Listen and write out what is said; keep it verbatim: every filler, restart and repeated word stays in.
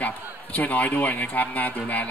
กับช่วยน้อยด้วยนะครับน่าดูแล